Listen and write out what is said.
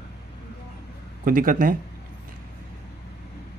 कोई दिक्कत नहीं।